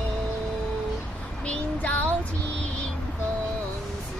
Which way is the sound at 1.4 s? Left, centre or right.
Centre.